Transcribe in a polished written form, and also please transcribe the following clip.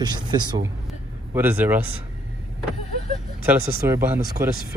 Thistle. What is it, Russ? Tell us a story behind the Scottish.